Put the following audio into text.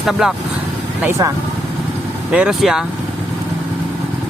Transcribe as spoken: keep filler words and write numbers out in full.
Na block na isa. Pero siya,